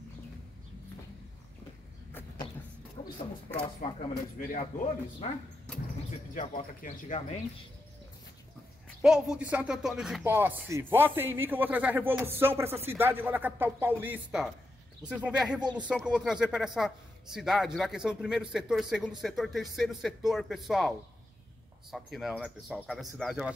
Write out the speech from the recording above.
Como estamos próximo à Câmara de Vereadores, né? Como você pedia voto aqui antigamente. Povo de Santo Antônio de Posse, votem em mim que eu vou trazer a revolução para essa cidade, igual a capital paulista. Vocês vão ver a revolução que eu vou trazer para essa cidade, na questão do primeiro setor, segundo setor, terceiro setor, pessoal. Só que não, né, pessoal? Cada cidade ela